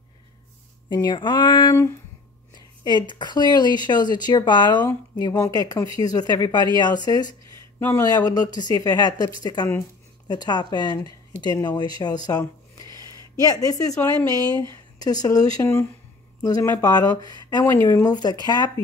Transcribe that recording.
In your arm, it clearly shows it's your bottle. You won't get confused with everybody else's. Normally I would look to see if it had lipstick on the top end. It didn't always show. So yeah, this is what I made to solution losing my bottle. And when you remove the cap,